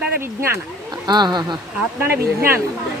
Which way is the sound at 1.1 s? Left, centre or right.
Right.